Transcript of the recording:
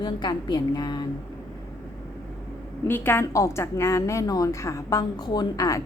รื่องการเปลี่ยนงาน มีการออกจากงานแน่นอนค่ะ บางคนอาจ